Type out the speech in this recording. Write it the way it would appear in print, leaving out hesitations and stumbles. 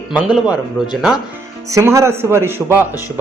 మంగళవారం రోజున సింహరాశి వారి శుభ అశుభ.